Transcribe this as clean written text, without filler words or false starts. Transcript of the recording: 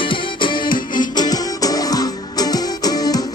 (no speech)